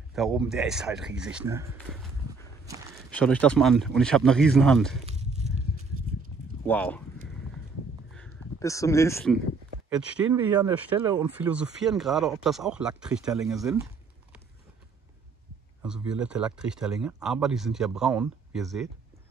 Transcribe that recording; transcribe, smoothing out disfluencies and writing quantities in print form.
Da oben, der ist halt riesig, ne? Schaut euch das mal an. Und ich habe eine Riesenhand. Wow. Bis zum nächsten. Jetzt stehen wir hier an der Stelle und philosophieren gerade, ob das auch Lacktrichterlinge sind. Also violette Lacktrichterlinge. Aber die sind ja braun, wie ihr seht.